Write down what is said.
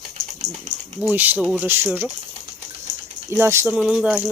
Bu işle uğraşıyorum. İlaçlamanın da